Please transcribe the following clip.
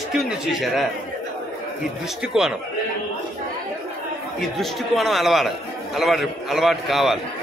దృష్టి ఉంది చూసారా, ఈ దృష్టికోణం అలవాటు కావాలి.